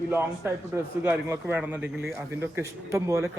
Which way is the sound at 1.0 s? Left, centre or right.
Centre.